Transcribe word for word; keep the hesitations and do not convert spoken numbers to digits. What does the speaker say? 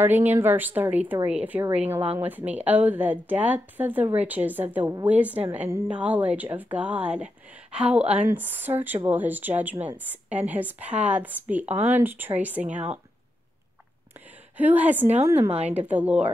Starting in verse thirty-three, if you're reading along with me. Oh, the depth of the riches of the wisdom and knowledge of God! How unsearchable his judgments and his paths beyond tracing out. Who has known the mind of the Lord?